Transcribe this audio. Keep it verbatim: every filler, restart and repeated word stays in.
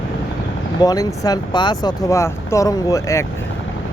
Morning sun পাঁচ অথবা তরঙ্গ এক।